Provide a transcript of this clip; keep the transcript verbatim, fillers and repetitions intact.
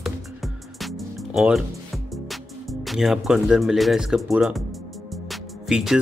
और यहाँ आपको अंदर मिलेगा इसका पूरा फीचर्स।